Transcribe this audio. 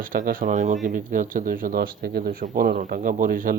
টাকা, সোনালী মুরগি বিক্রি হচ্ছে 210 থেকে 215 টাকা। বরিশাল।